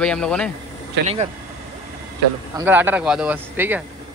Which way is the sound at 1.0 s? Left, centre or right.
Right.